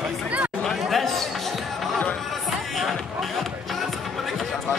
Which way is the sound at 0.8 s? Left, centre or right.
Centre.